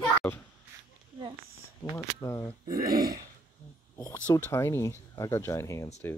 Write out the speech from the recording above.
This. What the? Oh, it's so tiny. I got giant hands too.